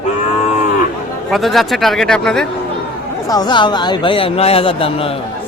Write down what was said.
কত যাচ্ছে টার্গেট আপনাদের? ভাই 9,000 দাম, নয়।